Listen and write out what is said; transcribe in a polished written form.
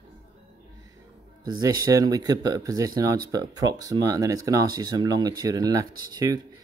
Position, we could put a position, I'll just put approximate, and then it's going to ask you some longitude and latitude.